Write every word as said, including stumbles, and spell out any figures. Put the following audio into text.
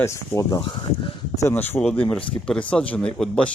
В плодах. Це наш Володимирський пересаджений. От бачите,